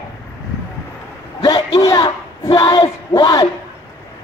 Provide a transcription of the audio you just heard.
The ear thrice one.